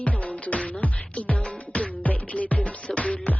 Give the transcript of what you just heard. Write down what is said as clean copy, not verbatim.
Olduğuna inandım, bekledim sabırla.